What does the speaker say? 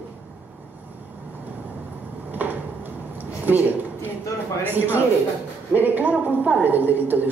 Mire, Tiene todos los pagarés si quiere, me declaro culpable del delito de